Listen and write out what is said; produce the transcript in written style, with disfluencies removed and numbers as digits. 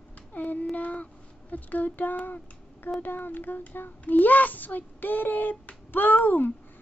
And now, let's go down, go down, go down. Yes, I did it! Boom!